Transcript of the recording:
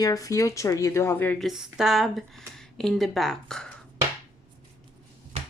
Your future, you do have your stab in the back.